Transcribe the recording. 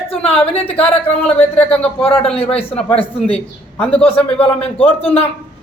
చేస్తున్న అవినీతి కార్యక్రమాలకు వ్యతిరేకంగా పోరాటాలు నిర్వహిస్తున్న పరిస్థితి ఉంది. అందుకోసం ఇవాళ మేము కోరుతున్నాం.